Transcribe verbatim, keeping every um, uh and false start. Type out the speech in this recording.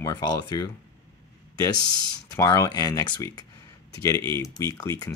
More follow through this tomorrow and next week to get a weekly.